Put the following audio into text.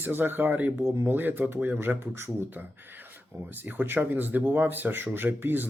Захарій, бо молитва твоя вже почута. Ось. І хоча він здивувався, що вже пізно,